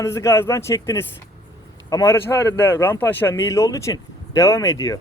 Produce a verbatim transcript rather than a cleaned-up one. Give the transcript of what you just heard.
Ayağınızı gazdan çektiniz. Ama araç hala rampa aşağı meyilli olduğu için devam ediyor.